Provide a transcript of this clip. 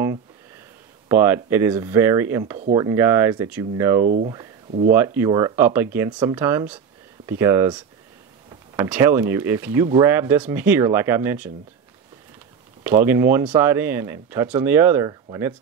But it is very important, guys, that you know what you're up against sometimes, because I'm telling you, if you grab this meter, like I mentioned, plugging one side in and touching the other, when it's